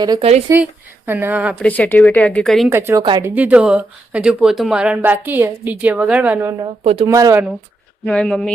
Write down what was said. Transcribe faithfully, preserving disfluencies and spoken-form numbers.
કરીશી અને આપણે શેટી બેટી આગળ કરીને કચરો કાઢી દીધો. હજુ પોતું મારવાનું બાકી છે, ડીજે વગાડવાનું ને પોતું મારવાનું. ને મમ્મી.